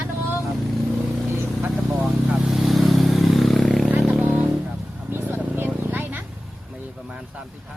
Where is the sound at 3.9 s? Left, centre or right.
Centre.